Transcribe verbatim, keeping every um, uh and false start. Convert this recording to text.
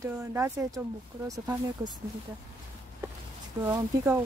낮에 좀 못 걸어서 밤에 걷습니다. 지금 비가 오고.